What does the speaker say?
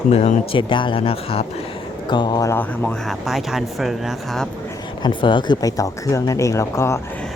เมืองเจด้าแล้วนะครับ ก็เรามองหาป้าย transfer นะครับ transfer ก็คือไปต่อเครื่องนั่นเองแล้วก็